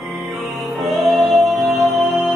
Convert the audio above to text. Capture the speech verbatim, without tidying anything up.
Io.